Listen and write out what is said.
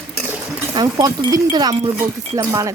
আমি কতদিন ধরে আম্মুর বলতেছিলাম বানাই।